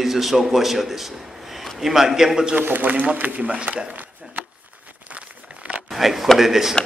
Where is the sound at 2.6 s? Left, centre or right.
Right.